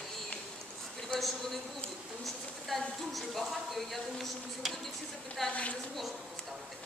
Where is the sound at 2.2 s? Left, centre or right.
Centre.